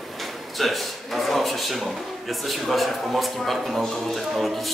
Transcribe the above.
Cześć, nazywam się Szymon. Jesteśmy właśnie w Pomorskim Parku Naukowo-Technologicznym.